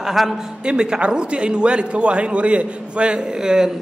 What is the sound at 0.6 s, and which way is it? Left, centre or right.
A man's voice, centre.